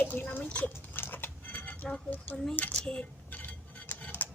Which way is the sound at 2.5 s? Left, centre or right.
Left.